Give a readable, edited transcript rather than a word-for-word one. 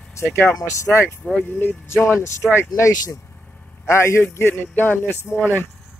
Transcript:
Check out my stripes, bro. You need to join the Stripe Nation. Out here getting it done this morning.